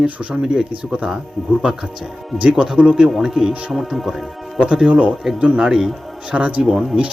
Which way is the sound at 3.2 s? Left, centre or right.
Centre.